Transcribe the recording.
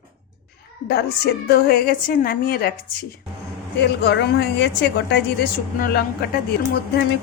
ডাল সেদ্ধ হয়ে গেছে, নামিয়ে রাখছি। তেল গরম হয়ে গেছে, গোটা জিরে শুকনো লঙ্কাটা দিয়ে মধ্যে আমি।